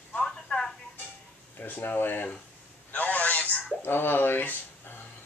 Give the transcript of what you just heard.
I was just asking. There's no N. No worries. No worries.